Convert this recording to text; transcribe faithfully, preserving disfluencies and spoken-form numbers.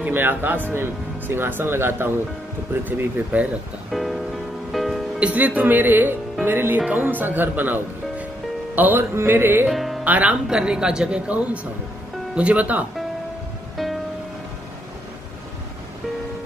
कि मैं आकाश में सिंहासन लगाता हूँ तो पृथ्वी पे पैर रखता हूँ। इसलिए तू मेरे मेरे लिए कौन सा घर बनाओगी और मेरे आराम करने का जगह कौन सा होगा, मुझे बता।